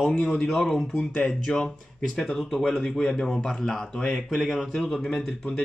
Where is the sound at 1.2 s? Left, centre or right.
Centre.